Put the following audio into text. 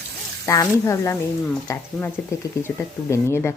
তা আমি ভাবলাম এই কাচকি মাছের থেকে কিছুটা তুলে নিয়ে। দেখো।